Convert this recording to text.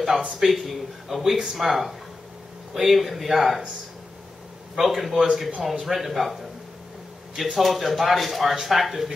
Without speaking, a weak smile, gleam in the eyes. Broken boys get poems written about them, get told their bodies are attractive.